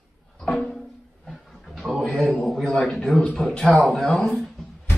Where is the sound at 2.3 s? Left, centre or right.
Centre.